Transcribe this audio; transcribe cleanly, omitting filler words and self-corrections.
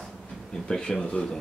Infection also is.